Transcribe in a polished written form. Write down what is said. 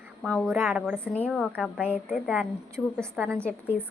మా ఊరు ఆడపడుచుని ఒక అబ్బాయి అయితే దాన్ని చూపిస్తానని చెప్పి.